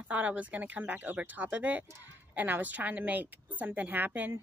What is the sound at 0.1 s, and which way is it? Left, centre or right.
A woman's voice, centre.